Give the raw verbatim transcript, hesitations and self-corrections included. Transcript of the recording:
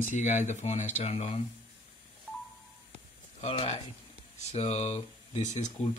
See guys, the phone has turned on. Alright, so this is cool.